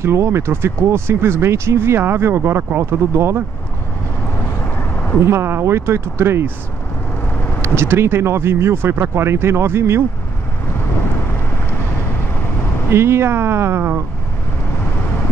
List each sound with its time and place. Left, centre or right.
0.0 s speech: right
4.7 s vehicle: left
5.2 s speech: right
7.6 s speech: right
12.9 s speech: right